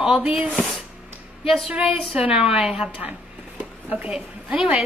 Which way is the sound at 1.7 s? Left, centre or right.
Right.